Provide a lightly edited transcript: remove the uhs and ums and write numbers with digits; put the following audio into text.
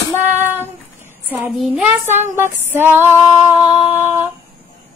Lang sardinas ang bagsak.